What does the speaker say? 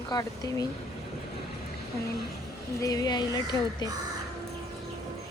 काढते मी आणि देवी आईला ठेवते.